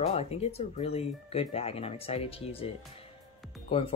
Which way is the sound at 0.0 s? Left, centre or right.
Left.